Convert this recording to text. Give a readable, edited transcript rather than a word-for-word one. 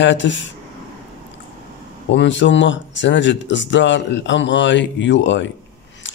الهاتف، ومن ثم سنجد إصدار ال MIUI.